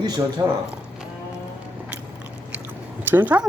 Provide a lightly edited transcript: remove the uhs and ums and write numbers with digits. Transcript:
이게 시원찮아. 시원찮아.